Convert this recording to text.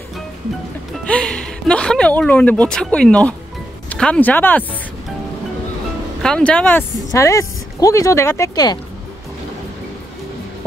너 하면 올라오는데 못 찾고 있노. 감 잡았어. 감 잡았어. 잘했어. 고기 줘, 내가 뗄게.